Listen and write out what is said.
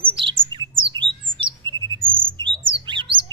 (no speech)